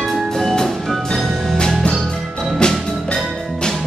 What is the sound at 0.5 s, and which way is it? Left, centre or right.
Music, centre.